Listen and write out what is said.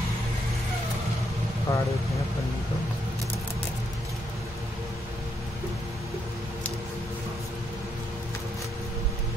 फाड़ देते हैं पन्नी को।